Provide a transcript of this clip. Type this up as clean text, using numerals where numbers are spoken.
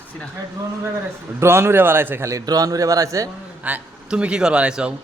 Drone উড়ে বেড়াইছে, খালি drone উড়ে বেড়াইছে। তুমি কি করবার আইছো?